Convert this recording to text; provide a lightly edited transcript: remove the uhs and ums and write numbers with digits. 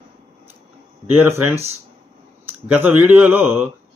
dear friends, గత వీడియోలో